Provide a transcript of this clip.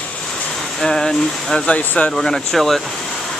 And as I said, we're gonna chill it.